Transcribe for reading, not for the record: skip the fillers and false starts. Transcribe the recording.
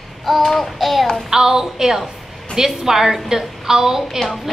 O F. O F. This word, the O F.